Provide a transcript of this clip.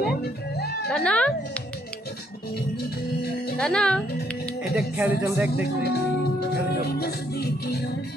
ନା ନା। ଏ ଦେଖ, ଖେଳୁଛନ୍, ଦେଖ, ଦେଖ, ଦେଖ, ଖେଳୁଛନ୍।